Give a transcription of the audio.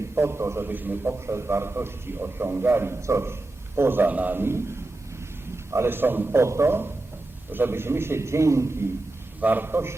Po to, żebyśmy poprzez wartości osiągali coś poza nami, ale są po to, żebyśmy się dzięki wartościom